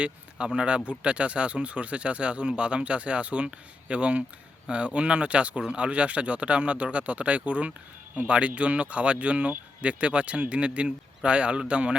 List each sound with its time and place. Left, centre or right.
0.0 s speech: right